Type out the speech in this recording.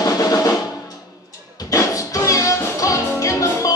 It's 3 o'clock in the morning.